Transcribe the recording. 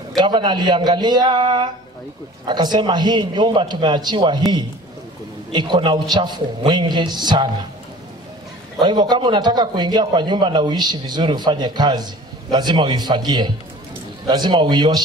Gavana aliangalia akasema, hii nyumba tumeachiwa hii iko na uchafu mwingi sana. Kwa hivyo kama unataka kuingia kwa nyumba na uishi vizuri, ufanye kazi, lazima uifagie, lazima uioshe.